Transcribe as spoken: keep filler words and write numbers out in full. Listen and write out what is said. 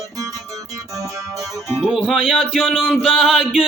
Bu hayat yolunda.